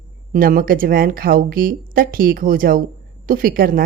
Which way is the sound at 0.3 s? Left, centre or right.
Right.